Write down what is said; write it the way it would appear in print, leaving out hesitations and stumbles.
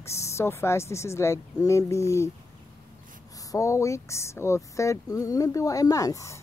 So fast. This is like maybe 4 weeks or third, maybe a month.